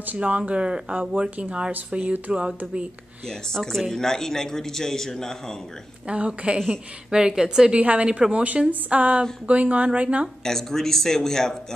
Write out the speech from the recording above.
Longer working hours for you throughout the week. Yes, because if you're not eating at Gritty J's, you're not hungry. Okay, very good. So do you have any promotions going on right now? As Gritty said, we have